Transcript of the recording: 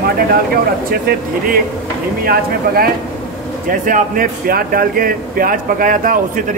टमाटर डाल के और अच्छे से धीमी आंच में पकाएं। जैसे आपने प्याज डाल के प्याज पकाया था उसी तरीके।